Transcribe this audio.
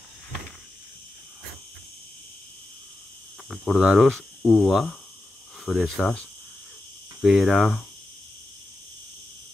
Acordaros, uva, fresas, pera.